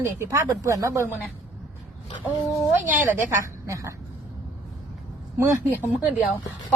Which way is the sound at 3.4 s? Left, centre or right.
Right.